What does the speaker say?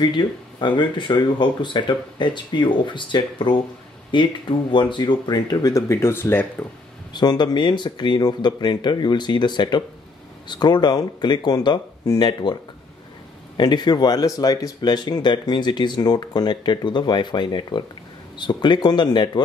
Video, I'm going to show you how to set up HP OfficeJet Pro 8210 printer with the Windows laptop. So on the main screen of the printer, you will see the setup. Scroll down, click on the network. And if your wireless light is flashing, that means it is not connected to the Wi-Fi network. So click on the network.